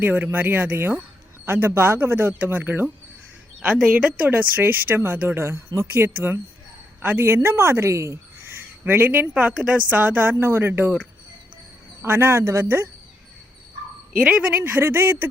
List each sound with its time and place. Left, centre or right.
0.0 s speech: right
3.6 s a woman's voice: centre
12.0 s speech: right
14.3 s speech: centre